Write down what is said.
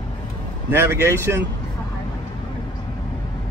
Navigation.